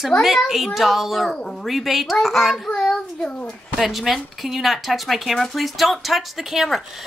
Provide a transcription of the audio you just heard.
Submit a dollar rebate on... Benjamin, can you not touch my camera, please? Don't touch the camera.